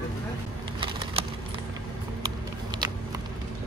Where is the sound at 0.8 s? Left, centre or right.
Centre.